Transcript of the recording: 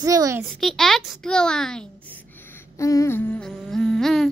Zelensky X lines.